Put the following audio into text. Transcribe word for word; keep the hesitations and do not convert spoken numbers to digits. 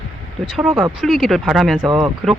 또 철화가 풀리기를 바라면서 그렇게.